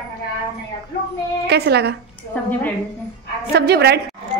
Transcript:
कैसे लगा? सब्जी ब्रेड। सब्जी ब्रेड।